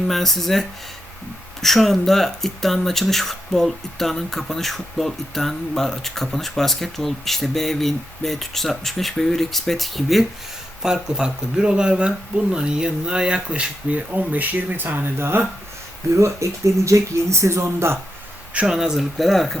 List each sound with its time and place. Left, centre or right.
0.1 s speech: centre
1.6 s speech: centre
10.8 s speech: centre; by 15.4 s right
16.1 s speech: right
18.6 s speech: centre
18.9 s speech: centre